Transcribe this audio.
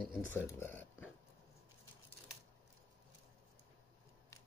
Inside of that.